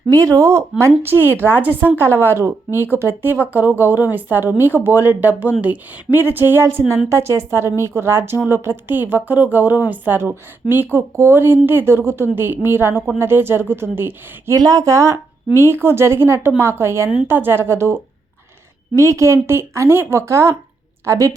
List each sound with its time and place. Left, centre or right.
0.1 s a woman's voice: right
14.5 s a woman's voice: right